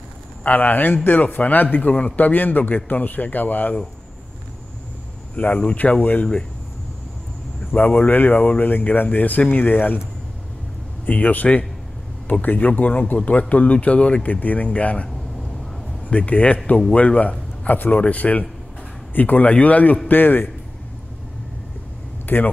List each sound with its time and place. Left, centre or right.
0.4 s a man's voice: left
5.3 s speech: left
7.7 s a man's voice: left
11.1 s speech: left
14.2 s speech: left
16.1 s speech: left
17.6 s a man's voice: left
20.1 s a man's voice: left
22.2 s a sound: left